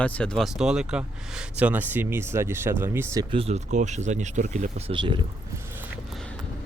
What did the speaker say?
Два столика. Це у нас 7 місць, ззаді ще 2 місця, і плюс додатково ще задні шторки для пасажирів.